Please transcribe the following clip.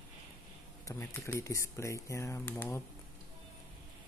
Automatically displaynya mode.